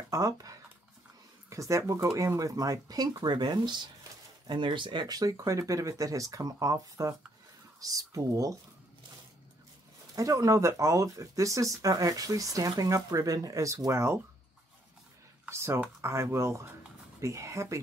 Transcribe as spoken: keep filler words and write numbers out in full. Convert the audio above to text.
Up, because that will go in with my pink ribbons. And there's actually quite a bit of it that has come off the spool. I don't know that all of this is uh, actually Stampin' Up! Ribbon as well. So I will be happy.